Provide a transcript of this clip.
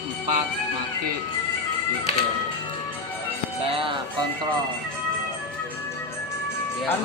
4 mati gitu. Saya kontrol biar.